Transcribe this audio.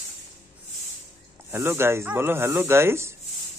Hello guys বলো, hello guys.